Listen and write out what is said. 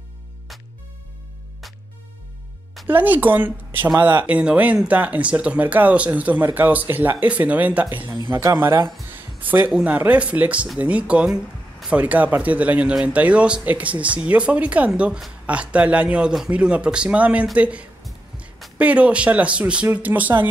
La Nikon, llamada N90 en ciertos mercados, en otros mercados es la F90, es la misma cámara, fue una reflex de Nikon fabricada a partir del año 92, es que se siguió fabricando hasta el año 2001 aproximadamente, pero ya en los últimos años.